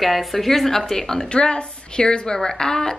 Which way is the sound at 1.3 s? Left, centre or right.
Left.